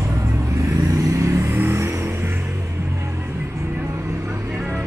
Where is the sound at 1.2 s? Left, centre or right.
Right.